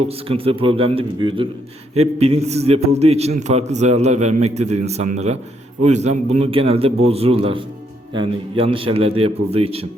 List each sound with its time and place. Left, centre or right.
0.3 s a man's voice: right